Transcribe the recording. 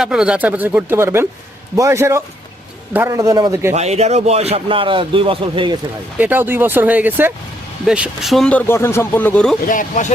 আপনারা যাচাই বাছাই করতে পারবেন। বয়সেরও ধারণা দেন আমাদেরকে। ভাই, এটারও বয়স আপনার 2 বছর হয়ে গেছে ভাই। এটাও 2 বছর হয়ে গেছে। বেশ সুন্দর গঠন সম্পন্ন গরু। এটা 1 মাসের।